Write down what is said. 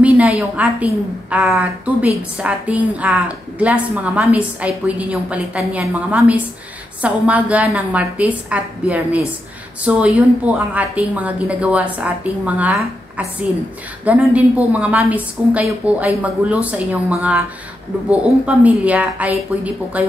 Na yung ating tubig sa ating glass mga mamis ay pwede niyong palitan yan mga mamis sa umaga ng Martes at Biyernes. So yun po ang ating mga ginagawa sa ating mga asin. Ganon din po mga mamis, kung kayo po ay magulo sa inyong mga buong pamilya ay pwede po kayo